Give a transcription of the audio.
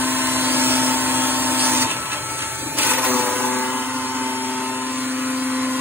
(no speech)